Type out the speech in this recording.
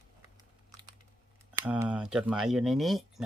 จดหมายอยู่ในนี้